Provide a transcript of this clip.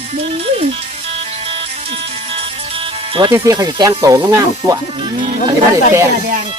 วันที่ 4 เขาสิแต่งโตงามๆ ตัว อันนี้บ่ได้แต่ง แดง